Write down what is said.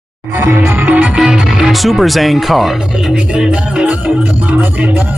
Super Zang Car.